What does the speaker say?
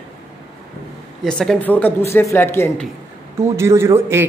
ये second floor का दूसरे फ्लैट की एंट्री 2008।